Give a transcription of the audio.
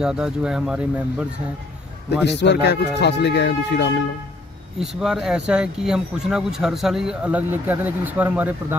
ज़्यादा जो है हमारे मेंबर्स हैं। तो इस बार क्या कुछ खास लेके आए हैं दूसरी रामलीला? इस बार ऐसा है कि हम कुछ ना कुछ हर साल ही अलग लेके आते हैं, लेकिन इस बार हमारे प्रधान।